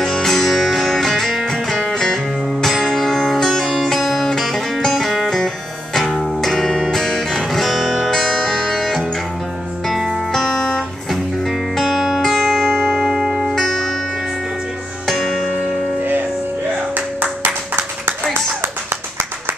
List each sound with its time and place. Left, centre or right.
0.0 s music: centre
5.9 s music: centre
6.4 s music: centre
8.2 s music: centre
10.4 s music: centre
11.7 s music: centre
13.6 s music: centre
15.0 s music: centre
16.0 s music: right
16.9 s clapping: right